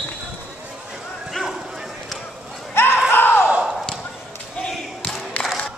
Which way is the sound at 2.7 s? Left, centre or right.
Left.